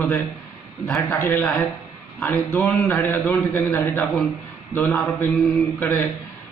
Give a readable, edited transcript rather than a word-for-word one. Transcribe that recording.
मध्ये धाड टाकलेल्या आहेत आणि दोन ठिकाणी धाडी टाकून दोन आरोपींकडे.